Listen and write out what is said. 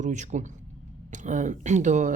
Ручку до.